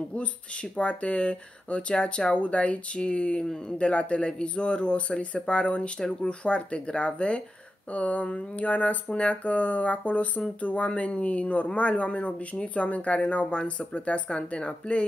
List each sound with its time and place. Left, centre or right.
0.1 s speech: left